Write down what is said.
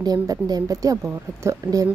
Dempet-dempet ya apa rada.